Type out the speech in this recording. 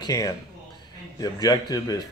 Can. The objective is